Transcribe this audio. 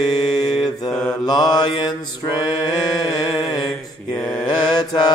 The lion's strength, yet.